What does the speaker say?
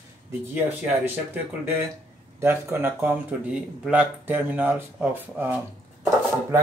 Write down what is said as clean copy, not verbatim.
The GFCI receptacle there, that's gonna come to the black terminals of the black.